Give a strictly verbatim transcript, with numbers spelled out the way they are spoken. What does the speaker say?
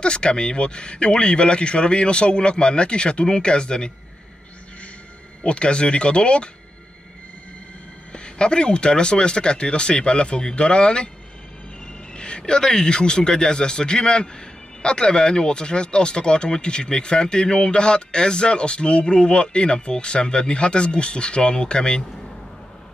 Ez kemény volt. Jó, levelek is, mert a Venusaurnak már neki se tudunk kezdeni. Ott kezdődik a dolog. Hát pedig úgy terveztem, hogy ezt a kettőt a szépen le fogjuk darálni. Ja, de így is húztunk egy ezrest a gymen. Hát level nyolcas, azt akartam, hogy kicsit még fentébb nyomom, de hát ezzel a Slowbro-val én nem fogok szenvedni. Hát ez gusztustalanul kemény.